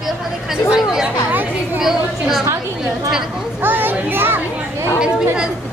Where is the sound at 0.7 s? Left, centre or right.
Centre.